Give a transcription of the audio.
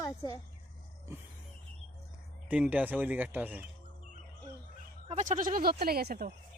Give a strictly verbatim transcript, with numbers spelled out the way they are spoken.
আছে। তিনটে আছে, ওইদিকে একটা আছে। আবার ছোট ছোট ধরতে লেগেছে তো।